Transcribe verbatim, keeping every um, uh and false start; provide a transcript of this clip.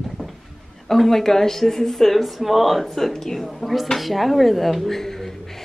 Oh my gosh, this is so small. It's so cute. Where's the shower though?